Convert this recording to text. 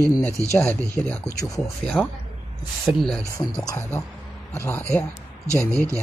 النتيجة هذه هي اللي راكم تشوفوه فيها في الفندق هذا الرائع جميل.